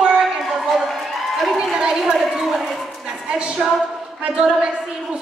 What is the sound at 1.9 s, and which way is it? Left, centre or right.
Speech, centre.